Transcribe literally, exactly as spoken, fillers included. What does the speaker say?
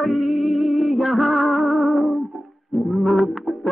यहाँ।